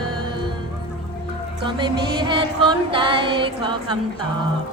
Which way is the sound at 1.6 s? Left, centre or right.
Centre.